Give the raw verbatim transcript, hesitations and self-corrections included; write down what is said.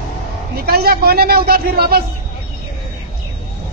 निकल जा कोने में उधर, फिर वापस।